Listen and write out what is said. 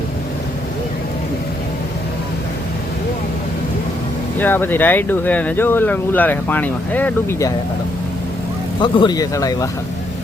આ બધી રાઈડું છે ને જો ઓલા ઉલારે છે પાણીમાં, એ ડૂબી જાય એકાદો. ફગોરીએ ચડાવ્યા.